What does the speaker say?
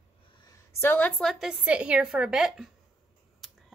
So let's let this sit here for a bit.